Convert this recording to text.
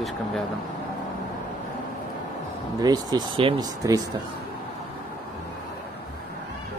Слишком рядом. 270, 300.